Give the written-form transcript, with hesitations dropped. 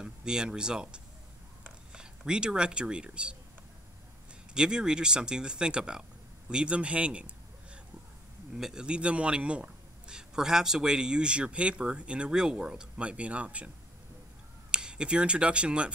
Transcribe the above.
The end result. Redirect your readers. Give your readers something to think about. Leave them hanging. Leave them wanting more. Perhaps a way to use your paper in the real world might be an option. If your introduction went